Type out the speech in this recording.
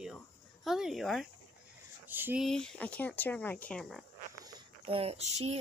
Oh, there you are. I can't turn my camera, but she